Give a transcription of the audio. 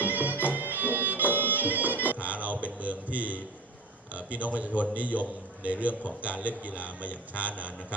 ขาเราเป็นเมืองที่ พี่น้องประชาชนนิยมในเรื่องของการเล่นกีฬามาอย่างช้านานนะครับ